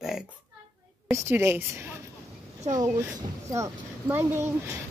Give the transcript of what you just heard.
Bags. First 2 days. So Monday.